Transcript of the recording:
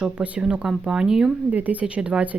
Посівну кампанію.